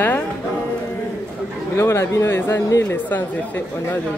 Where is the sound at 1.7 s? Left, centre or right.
Left.